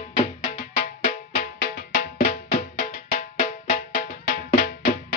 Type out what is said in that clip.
(no speech)